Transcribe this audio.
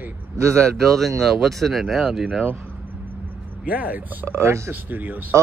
Does that building, what's in it now, do you know? Yeah, it's practice studios.